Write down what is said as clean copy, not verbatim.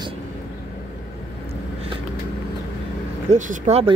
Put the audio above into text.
This is probably